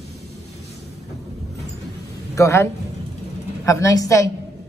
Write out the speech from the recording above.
Go ahead. Have a nice day.